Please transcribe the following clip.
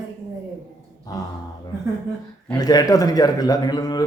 ആ, അതാണ്. നിങ്ങൾ കേട്ടോന്ന് എനിക്കറിയത്തില്ല. നിങ്ങൾ.